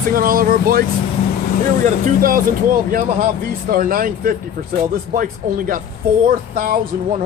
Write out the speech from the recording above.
On all of our bikes. Here we got a 2012 Yamaha V-Star 950 for sale. This bike's only got 4,100.